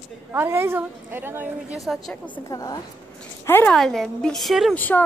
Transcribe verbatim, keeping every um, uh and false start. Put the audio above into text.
Arkadaşlar. Eren, oyun videosu atacak mısın kanala? Herhalde bilgisayarım şu an.